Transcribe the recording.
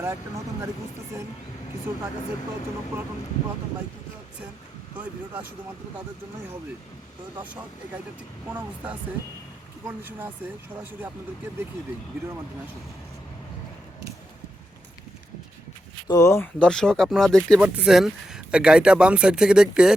যারা একটা নতুন গাড়ি খুঁজতেছেন, কিছু টাকা সেভ করার জন্য পুরাতন পুরাতন বাইক নিতে যাচ্ছেন, তো এই ভিডিওটা শুধুমাত্র তাদের জন্যই হবে। তো দর্শক, এই গাড়িটা ঠিক কোন অবস্থায় আছে, কি কন্ডিশনে আছে, সরাসরি আপনাদেরকে দেখিয়ে দিই ভিডিওর মাধ্যমে। আসুন। তো দর্শক, আপনারা দেখতে পারতেছেন গাড়িটা বাম সাইড থেকে দেখতে।